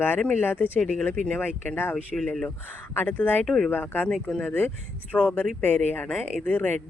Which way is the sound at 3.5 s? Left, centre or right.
Centre.